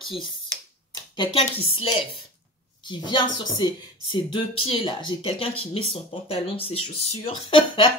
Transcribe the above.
Quelqu'un qui se lève, qui vient sur ses deux pieds là. J'ai quelqu'un qui met son pantalon, ses chaussures.